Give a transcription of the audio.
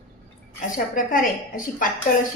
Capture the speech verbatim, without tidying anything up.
अशा प्रकारे अशी पातळ अशी.